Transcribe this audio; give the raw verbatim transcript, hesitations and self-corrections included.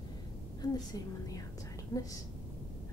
And the same on the outside on this.